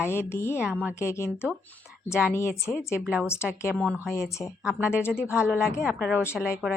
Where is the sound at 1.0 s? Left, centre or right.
Left.